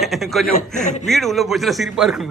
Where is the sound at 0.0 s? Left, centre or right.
Centre.